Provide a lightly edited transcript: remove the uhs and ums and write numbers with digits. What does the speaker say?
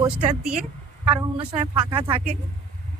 Poster দিয়ে, কারণ অন্য সময় ফাঁকা থাকে।